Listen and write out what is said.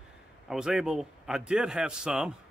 I did have some.